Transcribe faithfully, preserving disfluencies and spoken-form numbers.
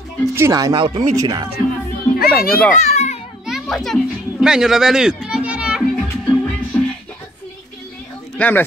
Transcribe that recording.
Csinálj már ott, mit csinálsz? De menj oda! Nem, most csak... Menj oda velük! Nem lesz.